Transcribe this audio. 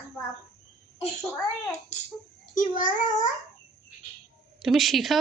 কি বলে ও? তুমি শিখাও।